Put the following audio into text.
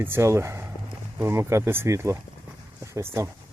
Обіцяли вимикати світло. А щось там.